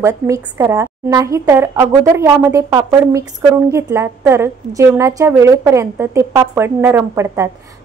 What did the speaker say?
Mix करा, नाहीतर अगोदर यामध्ये पापड मिक्स करून घेतला तर जेवणाच्या वेळेपर्यंत ते पापड नरम पडतात.